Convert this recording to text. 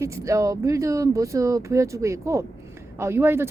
물든 모습 보여주고 있고, 이 아이도.